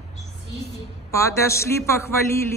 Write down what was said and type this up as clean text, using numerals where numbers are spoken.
Подошли, похвалили.